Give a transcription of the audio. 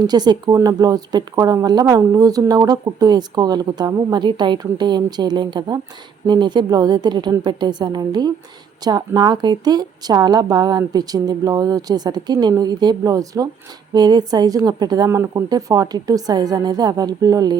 Inches ఎక్కువ ఉన్న blouse పెట్టుకోవడం వల్ల మనం లూజ్ ఉన్నా కూడా కుట్టు వేసుకోగలుగుతాము. మరీ టైట్ ఉంటే ఏం చేయలేం కదా. నేనైతే బ్లౌజ్ అయితే రిటర్న్ పెట్టేశానండి. నాకైతే చాలా బాగా అనిపించింది బ్లౌజ్ వచ్చేసరికి. నేను ఇదే బ్లౌజ్లో వేరే సైజు ఇంకా పెడదాం అనుకుంటే 42 సైజ్ అనేది అవైలబుల్లో లేదు.